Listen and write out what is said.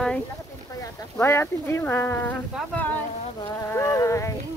Bye, Ate Jima. Bye-bye. Bye.